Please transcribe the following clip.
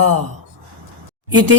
ఇతి.